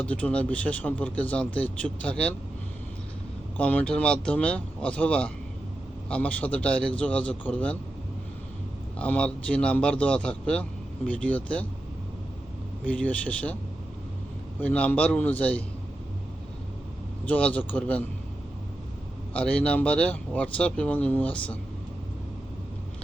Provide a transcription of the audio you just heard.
দুটো নয় বিষয় সম্পর্কে জানতে ইচ্ছুক থাকেন, কমেন্টের মাধ্যমে অথবা আমার সাথে ডাইরেক্ট যোগাযোগ করবেন। আমার যে নাম্বার দেওয়া থাকবে ভিডিওতে, ভিডিও শেষে ওই নাম্বার অনুযায়ী যোগাযোগ করবেন। আর এই নাম্বারে হোয়াটসঅ্যাপ এবং ইমো আছে।